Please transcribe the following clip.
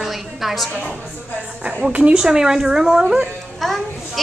Really nice girl. Well, can you show me around your room a little bit?